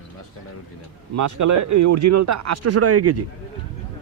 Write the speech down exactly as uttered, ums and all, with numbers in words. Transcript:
মাসকালে এই অরিজিনালটা আটশো টাকা কেজি।